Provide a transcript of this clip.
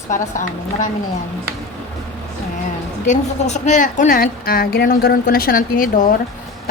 Para sa amin. Marami na yan. Ayan. Tinusok-tusok na ko na, ginanong-ganon ko na siya ng tinidor.